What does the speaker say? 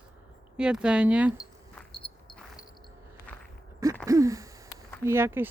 Jedzenie. I jakieś